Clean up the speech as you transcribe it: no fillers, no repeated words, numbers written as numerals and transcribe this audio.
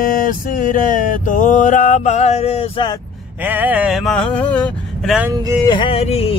रे तोरा बरसत है रंग हरी।